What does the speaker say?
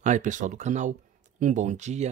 Aí, pessoal do canal, um bom dia.